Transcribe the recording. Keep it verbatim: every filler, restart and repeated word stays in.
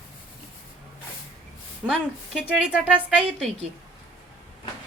मग खिचडीचा ठसका येतोय की.